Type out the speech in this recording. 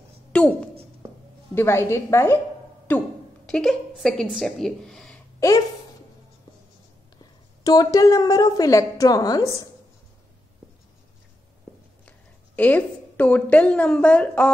2, divided by 2, ठीक है। Second step ये, if total number of